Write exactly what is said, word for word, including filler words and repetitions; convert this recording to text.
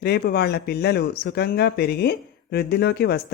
రేపు వాళ్ళ పిల్లలు సుఖంగా పెరిగి వృద్ధిలోకి వస్తారు.